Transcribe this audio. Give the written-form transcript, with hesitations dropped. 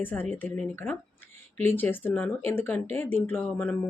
శారీ అయితే నేను ఇక్కడ క్లీన్ చేస్తున్నాను. ఎందుకంటే దీంట్లో మనము.